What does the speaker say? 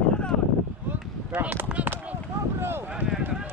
Brawo.